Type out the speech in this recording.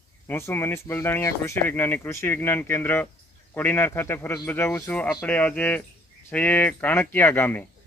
હું છું મનીષ બલદાણિયા, કૃષિ વૈજ્ઞાનિક, કૃષિ વિજ્ઞાન કેન્દ્ર કોડીનાર ખાતે ફરજ બજાવું છું. આપણે આજે છીએ કાણકિયા ગામે.